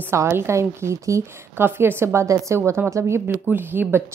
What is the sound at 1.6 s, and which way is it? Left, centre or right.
A woman's voice, right.